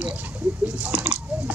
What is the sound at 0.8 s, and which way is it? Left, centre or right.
Squish, right.